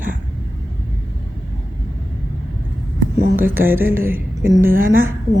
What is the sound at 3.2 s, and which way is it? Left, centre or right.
Speech, right.